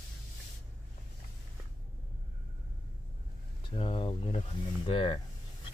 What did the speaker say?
자, 운전해 봤는데.